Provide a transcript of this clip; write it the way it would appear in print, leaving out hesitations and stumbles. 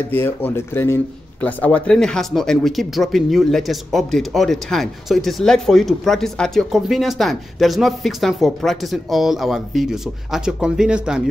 There on the training class. Our training has no end. We keep dropping new latest update all the time. So it is left for you to practice at your convenience time. There is no fixed time for practicing all our videos. So at your convenience time, you